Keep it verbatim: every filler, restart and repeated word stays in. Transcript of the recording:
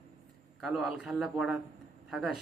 কালো আলখাল্লা পরা থাকা।